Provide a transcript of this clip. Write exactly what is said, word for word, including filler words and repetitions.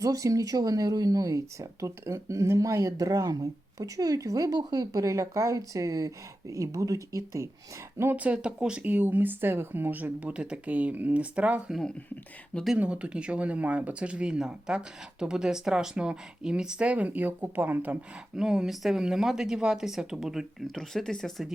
Зовсім нічого не руйнується, тут е, немає драми. Почують вибухи, перелякаються і будуть іти. Ну, це також і у місцевих може бути такий м, страх. Ну, ну дивного тут нічого немає, бо це ж війна, так? То буде страшно і місцевим, і окупантам. Ну, місцевим нема де діватися, то будуть труситися, сидіти.